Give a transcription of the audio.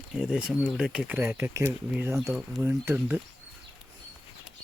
ഏകദേശം ഇവിടെയൊക്കെ ക്രാക്കൊക്കെ വീണിട്ടുണ്ട്.